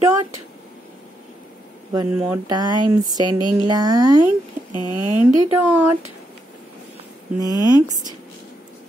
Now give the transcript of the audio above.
Dot. One more time, standing line and a dot. Next.